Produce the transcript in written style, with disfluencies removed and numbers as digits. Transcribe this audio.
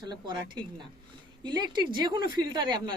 আসলে করা ঠিক না। ইলেকট্রিক যে কোনো ফিল্টারে আপনার।